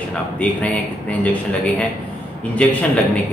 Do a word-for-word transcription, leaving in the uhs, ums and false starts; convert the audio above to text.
आप देख रहे हैं कितने इंजेक्शन लगे हैं। इंजेक्शन लगने के।